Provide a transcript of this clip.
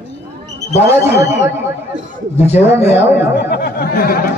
बाबा जी बिचवा में आओ।